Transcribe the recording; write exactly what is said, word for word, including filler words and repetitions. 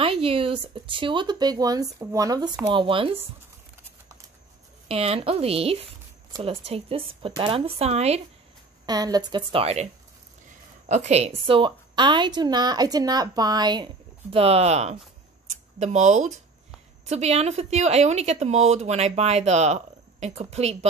I use two of the big ones, one of the small ones, and a leaf. So let's take this, put that on the side, and let's get started. Okay, so I do not, I did not buy the, the mold. To be honest with you, I only get the mold when I buy the complete